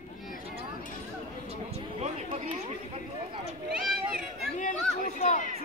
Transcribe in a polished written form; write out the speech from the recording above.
Jonai, pagrįžk biškį.